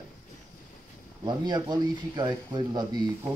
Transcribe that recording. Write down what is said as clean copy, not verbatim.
La mia qualifica è quella di